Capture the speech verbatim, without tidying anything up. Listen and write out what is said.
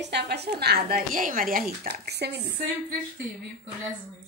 Está apaixonada. E aí, Maria Rita, o que você me diz? Sempre estive por Jesus.